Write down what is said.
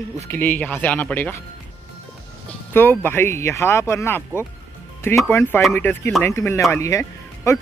उसके लिए यहाँ से आना पड़ेगा। तो भाई यहाँ पर ना आपको 3.5 मीटर्स की लेंथ मिलने वाली है और।